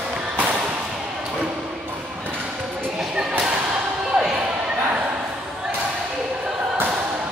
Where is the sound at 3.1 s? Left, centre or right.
Centre.